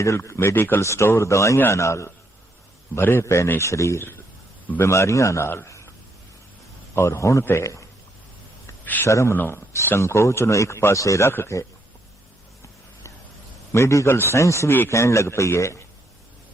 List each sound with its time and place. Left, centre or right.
0.0 s speech: left
0.5 s speech: left
0.8 s speech: left
2.9 s speech: left
5.6 s a sound: left
6.9 s a man's voice: left
8.8 s a sound: left
9.0 s speech: left
9.3 s speech: left
9.6 s speech: left
11.3 s speech: left
13.7 s speech: left